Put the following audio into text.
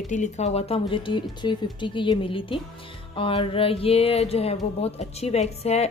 लिखा हुआ था, मुझे 350 की ये मिली थी और ये जो है वो बहुत अच्छी वैक्स है।